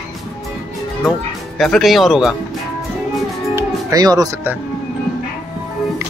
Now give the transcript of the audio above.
No, या फिर कहीं और होगा, कहीं और हो सकता है।